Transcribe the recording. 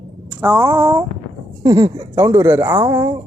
ஆ sound வர்றாரு. ஆ.